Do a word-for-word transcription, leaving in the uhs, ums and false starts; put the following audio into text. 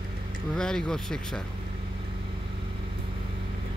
Very good sixer.